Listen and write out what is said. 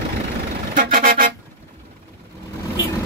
(no speech)